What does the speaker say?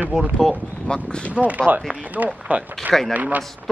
ボルトマックスのバッテリーの機械になりますと、